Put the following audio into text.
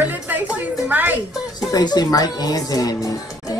Really thinks she's Mike. She thinks she Mike and Janet.